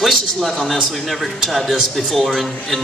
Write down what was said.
Wish us luck on this. We've never tried this before in